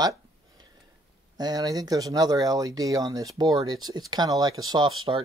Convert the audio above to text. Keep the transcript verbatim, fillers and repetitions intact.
And I think there's another L E D on this board. It's, it's kinda like a soft start.